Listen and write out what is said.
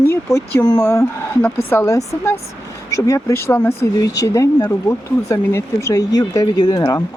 Мені потім написали смс, щоб я прийшла на слідуючий день на роботу замінити вже її в 9 годин ранку.